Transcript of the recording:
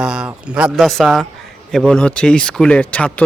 মাদ্রাসা এবং হচ্ছে স্কুলের ছাত্র।